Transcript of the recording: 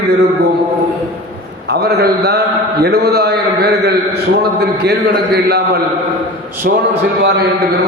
இருக்கும். அவர்கள்தான் 70,000 பேர்கள் சோனத்தில் கேள்வி கணக்கு இல்லாமல் சோனம் செல்வார்கள் என்று.